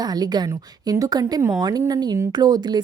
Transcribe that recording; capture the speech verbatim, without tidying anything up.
అలిగాను. ఎందుకంటే మార్నింగ్ నన్ను ఇంట్లో వదిలేసి.